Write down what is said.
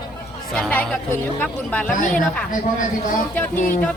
จังใดก็ขึ้นอยู่กับบุญบารมีเนาะค่ะ ให้พ่อแม่พี่น้อง เจ้าที่เจ้า